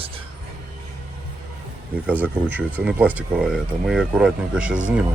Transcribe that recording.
Яка закручується, не пластикова, это. Ми її акуратненько зараз знімемо.